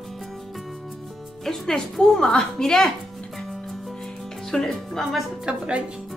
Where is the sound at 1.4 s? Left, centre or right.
Centre.